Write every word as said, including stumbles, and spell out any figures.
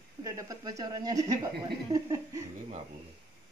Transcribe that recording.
Udah dapat bocorannya dari Pak Wan. lima puluh.